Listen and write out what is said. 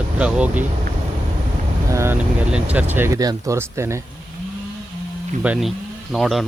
ಹತ್ರ ಹೋಗಿ ನಿಮಗೆ ಅಲ್ಲಿನ ಚರ್ಚ್ ಹೇಗಿದೆ ಅಂತ ತೋರಿಸ್ತೇನೆ. ಬನ್ನಿ ನೋಡೋಣ.